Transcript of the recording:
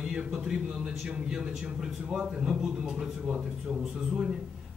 Є над чим працювати. Ми будемо працювати в цьому сезоні.